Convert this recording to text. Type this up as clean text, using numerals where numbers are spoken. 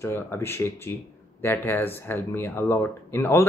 Abhishek ji, that has helped me a lot in all the